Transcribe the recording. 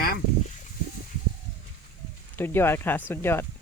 งาม สุดยอดค่ะ สุดยอด